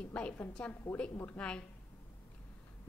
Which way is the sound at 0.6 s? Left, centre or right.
Centre.